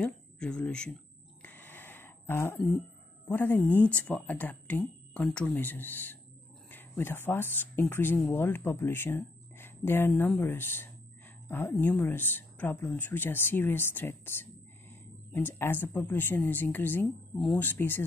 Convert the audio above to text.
Revolution. What are the needs for adapting control measures? With a fast increasing world population, there are numerous problems which are serious threats. Means as the population is increasing, more spaces.